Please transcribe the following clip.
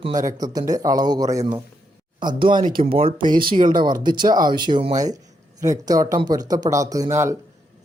രക്തത്തിൻ്റെ അളവ് കുറയുന്നു. അധ്വാനിക്കുമ്പോൾ പേശികളുടെ വർദ്ധിച്ച ആവശ്യവുമായി രക്തയോട്ടം പൊരുത്തപ്പെടാത്തതിനാൽ.